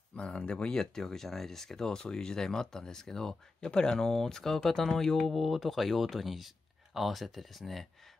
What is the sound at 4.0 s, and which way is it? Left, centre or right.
Speech, centre.